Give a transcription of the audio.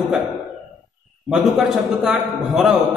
मधुकर। मधुकर शब्द का अर्थ भौरा होता।